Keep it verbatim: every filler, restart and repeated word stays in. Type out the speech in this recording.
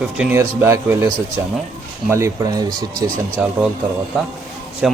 Fifteen years back వెళ్ళేసి వచ్చాను. మళ్ళీ ఇప్పుడు నేను విజిట్ చేశాను చాలా రోజుల తర్వాత. సో.